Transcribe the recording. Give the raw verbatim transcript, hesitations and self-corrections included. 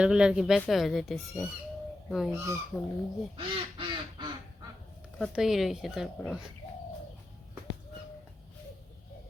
এগুলো আর কি বেঁকা হয়ে যাইতেছে। ওই যে ফুল, ওই যে কতই রয়েছে তারপরে।